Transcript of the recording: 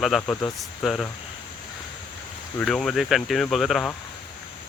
दाखवतोच, तर व्हिडिओमध्ये कंटिन्यू बघत राहा.